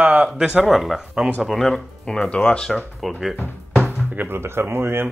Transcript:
Desarmarla. Vamos a poner una toalla porque hay que proteger muy bien.